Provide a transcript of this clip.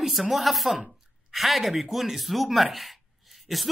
بيسموها have fun، حاجة بيكون أسلوب مرح. أسلوب.